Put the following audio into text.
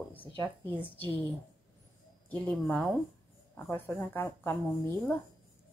Já fiz de limão, agora fazendo camomila.